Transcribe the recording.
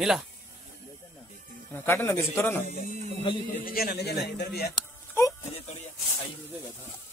नीला काटे ना, बेसी तोड़ा ना। लीजिए ना, लीजिए ना, इधर भी है। लीजिए, तोड़िए। आइए।